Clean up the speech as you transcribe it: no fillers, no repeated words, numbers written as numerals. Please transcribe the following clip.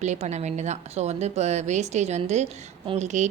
Apply பண்ண வேண்டியதான். So வந்து இப்போ வேஸ்டேஜ் வந்து உங்களுக்கு.